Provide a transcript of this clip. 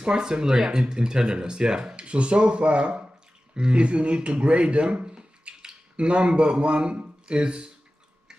Quite similar in tenderness, yeah. So far, if you need to grade them, number one is